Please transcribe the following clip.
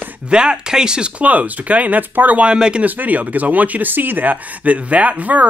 That case is closed, okay? And that's part of why I'm making this video, because I want you to see that verse.